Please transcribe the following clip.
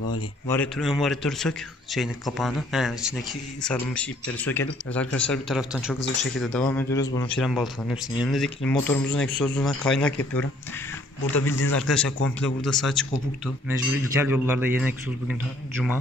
Ali. Varyatör, ön varyatörü sök. Şeyini, kapağını. He, içindeki sarılmış ipleri sökelim. Evet arkadaşlar, bir taraftan çok hızlı bir şekilde devam ediyoruz. Bunun fren baltalarının hepsini yeniledik. Şimdi motorumuzun egzozuna kaynak yapıyorum. Burada bildiğiniz arkadaşlar komple burada saç kopuktu. Mecbur ilkel yollarda yeni egzoz, bugün cuma.